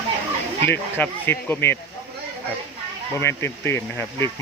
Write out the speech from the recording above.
ลึกครับ10กว่าเมตร ครับบ่แม่นตื้นๆนะครับลึก